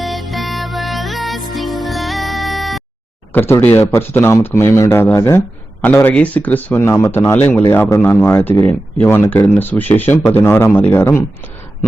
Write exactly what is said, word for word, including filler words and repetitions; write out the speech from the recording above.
Everlasting love. கர்த்தருடைய பரிசுத்த நாமத்துக்கு மகிமை உண்டாவதாக. ஆண்டவராகிய இயேசு கிறிஸ்துவின் நாமத்தினாலே உங்களை யாவரும் நான் வாழ்த்துகிறேன். யோவானுக்கு எழுதின சுவிசேஷம் பதினோராம் அதிகாரம்.